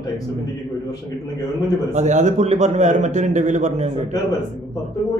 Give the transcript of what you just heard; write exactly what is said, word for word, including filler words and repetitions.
Times of ഇന്ത്യക്ക് ഒരു വർഷം കിട്ടുന്ന ഗവൺമെന്റ് പരസ്യം. അതെ, അത് പുള്ളി പറഞ്ഞു, വേറെ മറ്റൊരു ഇന്റർവ്യൂവിൽ പറഞ്ഞു ഞാൻ കേട്ടു. സർക്കാർ പരസ്യം പത്ത് കോടി.